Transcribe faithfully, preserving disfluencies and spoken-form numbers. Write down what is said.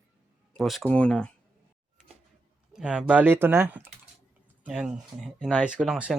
Pause ko muna. Uh, bali ito na. Yan, inayos ko lang kasi.